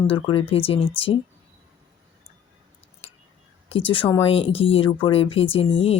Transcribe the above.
সুন্দর করে ভেজে নিচ্ছি। কিছু সময় ঘিয়ের উপরে ভেজে নিয়ে।